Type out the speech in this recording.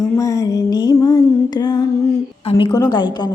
তোমার নিমন্ত্রণ। আমি কোনো গায়িকা।